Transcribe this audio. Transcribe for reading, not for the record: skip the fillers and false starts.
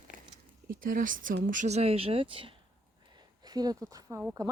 I teraz co? Muszę zajrzeć. Chwilę to trwało.